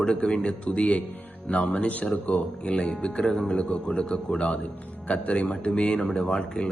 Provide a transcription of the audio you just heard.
கொடுக்க வேண்டிய துதியை நாம் மனுஷருக்கோ இல்லை விக்கிரகங்களுக்கோ கொடுக்க கூடாது. கர்த்தரை மட்டுமே நம்முடைய வாழ்க்கையில்.